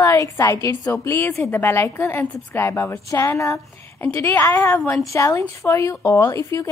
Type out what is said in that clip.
Are excited, so please hit the bell icon and subscribe our channel. And today I have one challenge for you all. If you